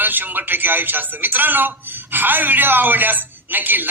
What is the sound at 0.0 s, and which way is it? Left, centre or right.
A man's voice, right.